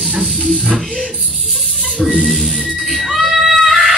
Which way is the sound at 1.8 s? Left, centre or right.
Centre.